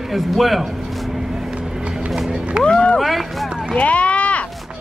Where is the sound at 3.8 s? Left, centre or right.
Left.